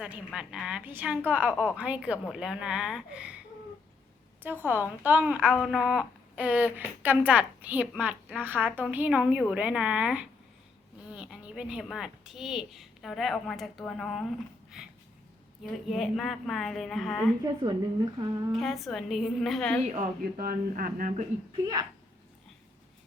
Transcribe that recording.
จัดเห็บหมัดนะ พี่ช่างก็เอาออกให้เกือบหมดแล้วนะ เจ้าของต้องเอาเนาะกำจัดเห็บหมัดนะคะ ตรงที่น้องอยู่ด้วยนะ นี่อันนี้เป็นเห็บหมัดที่เราได้ออกมาจากตัวน้อง เยอะแยะมากมายเลยนะคะ อันนี้แค่ส่วนหนึ่งนะคะ แค่ส่วนหนึ่งนะคะ ที่ออกอยู่ตอนอาบน้ำก็อีกเพียบ